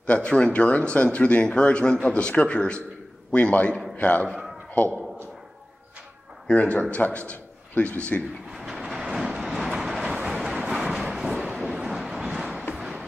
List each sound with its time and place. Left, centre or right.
0.0 s speech: left
3.9 s a man's voice: left
6.4 s a man's voice: left
8.5 s train: centre
10.2 s vehicle: centre
10.5 s a sound: centre